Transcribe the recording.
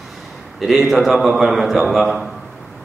Jadi tuan-tuan puan-puan mati Allah.